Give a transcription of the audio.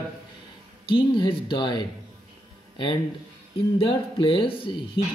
King has died, and in that place his